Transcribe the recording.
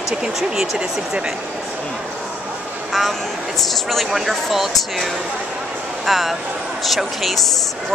To contribute to this exhibit. It's just really wonderful to showcase.